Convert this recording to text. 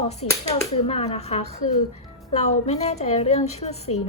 สีที่เราซื้อมานะคะ คือเราไม่แน่ใจเรื่องชื่อสี